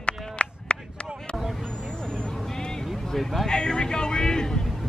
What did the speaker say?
Hey, here we go, E!